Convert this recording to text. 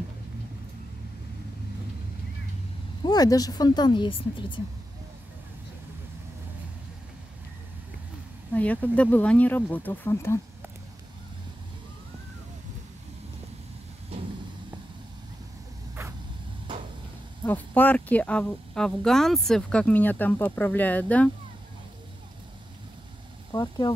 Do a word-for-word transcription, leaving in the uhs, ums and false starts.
Ой, даже фонтан есть, смотрите. А я когда была, не работал фонтан. А в парке ав- афганцев, как меня там поправляют, да? В парке